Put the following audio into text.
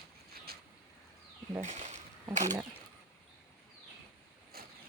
ഉണ്ട്. നല്ല.